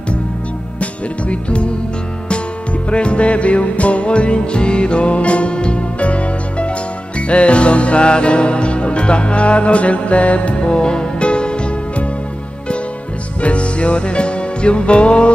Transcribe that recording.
per cui tu ti prendevi un po' in giro. E lontano, lontano nel tempo, l'espressione di un volto.